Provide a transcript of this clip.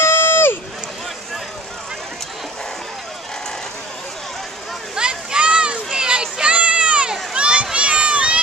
Let's go, CHS!